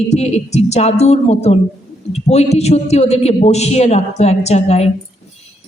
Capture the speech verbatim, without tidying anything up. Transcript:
এটি একটি জাদুর মতন বইটি সত্যি ওদেরকে বসিয়ে রাখতো এক জায়গায়।